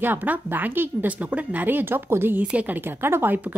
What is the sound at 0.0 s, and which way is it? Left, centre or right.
A woman's voice, right.